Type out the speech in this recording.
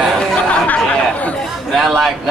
Yeah. Sound like.